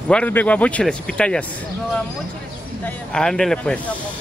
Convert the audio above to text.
Guárdeme guamúchiles y pitayas. Guamúchiles y pitayas. Ándele pues.